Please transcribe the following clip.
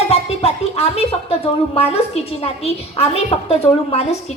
जातीपाती, आम्ही फक्त जोडू माणुसकीची नाती, आम्ही फक्त जोडू माणुसकी.